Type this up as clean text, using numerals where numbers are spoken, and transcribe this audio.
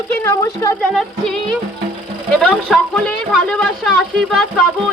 নমস্কার জানাচ্ছি এবং সকলের ভালোবাসা আশীর্বাদ পাবো।